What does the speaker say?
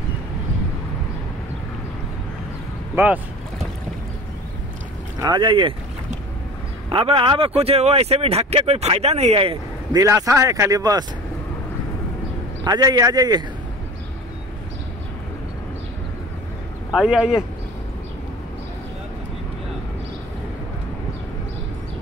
बस आ जाइए। अब कुछ वो ऐसे भी ढक के कोई फायदा नहीं है, दिलासा है खाली बस। आ जाइए, आ जाइए, आइए आइए।